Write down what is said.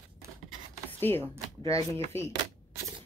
Still dragging your feet.